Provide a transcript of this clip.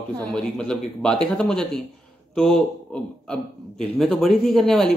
To somebody, मतलब कि बातें खत्म हो जाती हैं। तो अब दिल में तो बड़ी थी करने वाली।